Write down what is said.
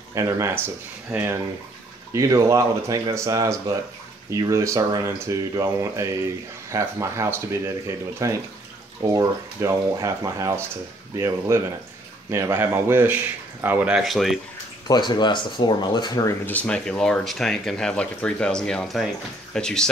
And they're massive. And you can do a lot with a tank that size, but you really start running into, do I want a half of my house to be dedicated to a tank, or do I want half my house to be able to live in it? Now, if I had my wish, I would actually plexiglass the floor in my living room and just make a large tank and have like a 3,000 gallon tank that you